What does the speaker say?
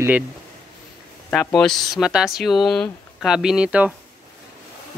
Tapos mataas yung cabin nito.